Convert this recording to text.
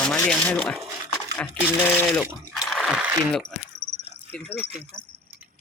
มาเลี้ยงให้ลูกอ่ะ อ่ะกินเลยลูก อ่ะกินลูก กินซะลูกกินซะ